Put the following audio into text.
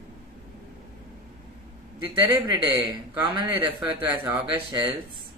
The Terebridae, commonly referred to as auger shells,